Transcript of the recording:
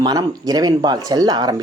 மனம் இறைவன்பால் செல்ல ஆரம்பிக்கும்.